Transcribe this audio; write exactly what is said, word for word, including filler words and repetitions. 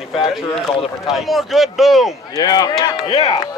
Manufacturers, all different types. One more good boom. Yeah. Yeah.